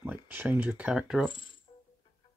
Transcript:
Like, change your character up.